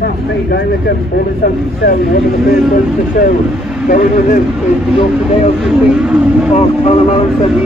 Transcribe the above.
Speed, I reckon, Paul 77, one of the first ones to show. Going with him is the Yorkshire Dales machine of Callum Allinson.